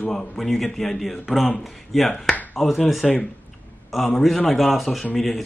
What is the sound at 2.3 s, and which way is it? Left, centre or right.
Finger snapping, left.